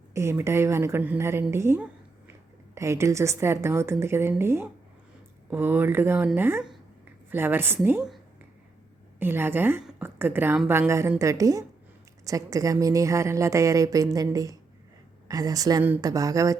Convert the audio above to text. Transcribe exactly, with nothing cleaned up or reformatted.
ఏమిటా ఇవి అనుకుంటున్నారండి? టైటిల్ చూస్తే అర్థమవుతుంది కదండి. ఓల్డ్గా ఉన్న ఫ్లవర్స్ని ఇలాగా ఒక్క గ్రామ్ బంగారంతో చక్కగా మినీ హారంలా తయారైపోయిందండి. అది అసలు ఎంత బాగా.